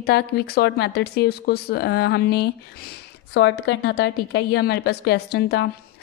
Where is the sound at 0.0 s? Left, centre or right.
Left.